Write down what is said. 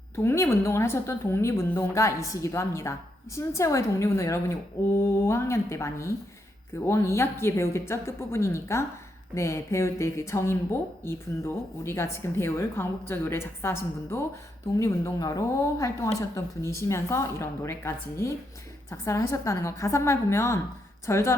독립운동을 하셨던 독립운동가이시기도 합니다. 신채호의 독립운동 여러분이 5학년 때 많이 그 5학년 2학기에 배우겠죠? 끝부분이니까. 네, 배울 때 그 정인보 이 분도 우리가 지금 배울 광복절 노래 작사하신 분도 독립운동가로 활동하셨던 분이시면서 이런 노래까지 작사를 하셨다는 거. 가사말 보면 절절.